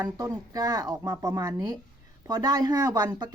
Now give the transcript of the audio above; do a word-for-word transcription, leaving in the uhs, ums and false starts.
ต้นกล้าออกมาประมาณนี้ พอได้ ห้า วันป้า